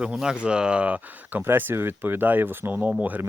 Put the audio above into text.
Двигунах за компресію відповідає в основному.